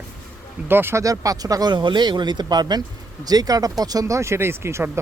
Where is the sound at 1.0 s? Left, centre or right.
Right.